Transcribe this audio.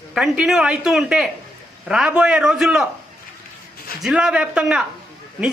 Continue అవుతూ ఉంటే రాబోయే రోజుల్లో జిల్లా వ్యాప్తంగా.